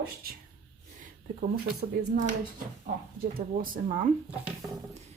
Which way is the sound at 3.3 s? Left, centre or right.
Right.